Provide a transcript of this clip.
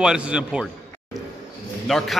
Why this is important. Narcotics.